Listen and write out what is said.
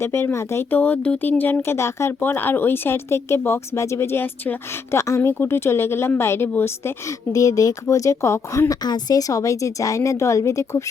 দেবের মাথায়। তো দু তিনজনকে দেখার পর আর ওই সাইড থেকে বক্স বাজিয়ে বাজিয়ে আসছিলো। তো আমি কুটু চলে গেলাম বাইরে বসতে, দিয়ে দেখবো যে কখন আসে সবাই, যে যায় না দল বেঁধে খুব।